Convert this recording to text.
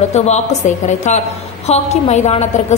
வாக்கு சேகரித்தார். ஹாக்கி மைதானத்திற்கு